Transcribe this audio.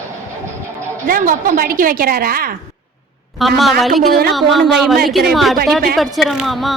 இதான் உங்க அப்பன் படிக்க வைக்கிறாரா? அம்மா வலிக்குதுமா, அம்மா வலிக்குதுமா, அடுத்த வாட்டி படிச்சிடறேம்மா அம்மா.